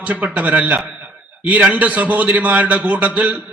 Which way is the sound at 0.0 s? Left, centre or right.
Centre.